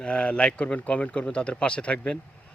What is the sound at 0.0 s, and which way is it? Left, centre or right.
Speech, left.